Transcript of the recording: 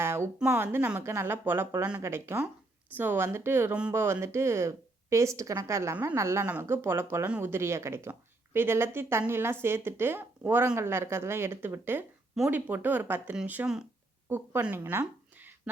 உப்புமா வந்து நமக்கு நல்லா பொல பொலன்னு கிடைக்கும். ஸோ வந்துட்டு ரொம்ப வந்துட்டு பேஸ்ட் கணக்காக இல்லாமல் நல்லா நமக்கு பொல பொலன்னு உதிரியாக கிடைக்கும். இப்போ இது எல்லாத்தையும் தண்ணியெல்லாம் சேர்த்துட்டு ஓரங்களில் இருக்கிறதெல்லாம் எடுத்து விட்டு மூடி போட்டு ஒரு 10 நிமிஷம் குக் பண்ணிங்கன்னா.